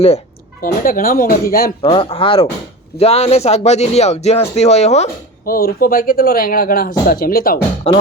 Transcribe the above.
લે. ટોમેટા ઘણા મોંઘા થઈ જાય એમ. હા, હારું, જા અને શાકભાજી લઈ આવ જે હસતી હોય હો. હો, રૂપોભાઈ કે તેલો રેંગણા ઘણા હસતા છે એમ, લેતા આવું. અને.